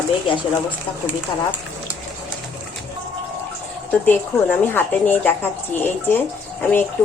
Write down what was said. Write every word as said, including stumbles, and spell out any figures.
গ্যাসের অবস্থা খুবই খারাপ। তো দেখুন, আমি হাতে নিয়ে দেখাচ্ছি, এই যে আমি একটু।